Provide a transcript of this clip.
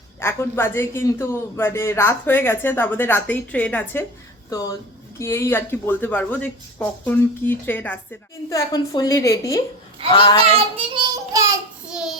এখন বাজে কিন্তু মানে রাত হয়ে গেছে, তো আমাদের রাতেই ট্রেন আছে, তো গিয়েই আর কি বলতে পারবো যে কখন কি ট্রেন আসছে না। কিন্তু এখন ফুললি রেডি। আর দার্জিলিং যাচ্ছি।